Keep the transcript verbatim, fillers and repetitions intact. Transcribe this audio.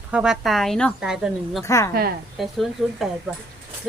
เพราะว่าตายเนาะ ตายตัวหนึ่งเนาะ ค่ะ ค่ะ แปดศูนย์ศูนย์แปดว่ะ